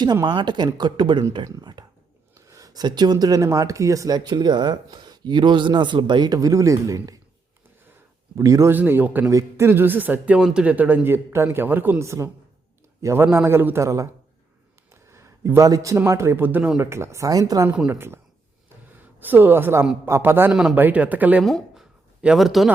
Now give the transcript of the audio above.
ఇచ్చిన మాటకి ఆయన కట్టుబడి ఉంటాడు అనమాట. సత్యవంతుడు అనే మాటకి అసలు యాక్చువల్గా ఈ రోజున అసలు బయట విలువ లేదులేండి. ఇప్పుడు ఈ రోజున ఒక వ్యక్తిని చూసి సత్యవంతుడు ఎతడని చెప్పడానికి ఎవరికి ఉంది అసలు? ఎవరిని అనగలుగుతారు అలా? ఇవాళ ఇచ్చిన మాట రేపొద్దున ఉండట్లా, సాయంత్రానికి ఉండట్లా. సో అసలు ఆ పదాన్ని మనం బయట ఎతకలేము, ఎవరితోనూ.